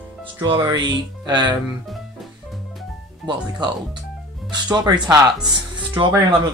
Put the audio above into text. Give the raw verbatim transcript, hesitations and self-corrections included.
Strawberry, um, what are they called? Strawberry tarts. Strawberry and lemon.